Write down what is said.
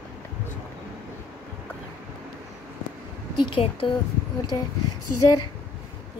ठीक है, तो होते हैं सीजर।